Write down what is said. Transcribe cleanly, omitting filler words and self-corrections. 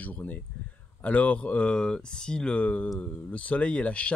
Journée. Alors, si le soleil et la chaleur